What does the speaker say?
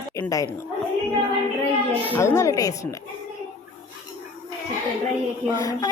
ഉണ്ടായിരുന്നു. അത് നല്ല ടേസ്റ്റ് ഉണ്ട്. ചിക്കൻ ഡ്രൈ ആക്കിയത്.